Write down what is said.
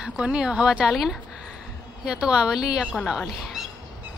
कोनी, हवा चाल गई ना, या तो आवली या कोन आवली।